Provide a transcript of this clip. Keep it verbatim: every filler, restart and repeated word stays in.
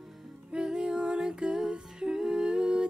Really wanna go through.